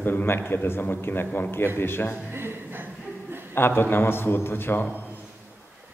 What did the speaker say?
Belül megkérdezem, hogy kinek van kérdése. Átadnám a szót, hogyha.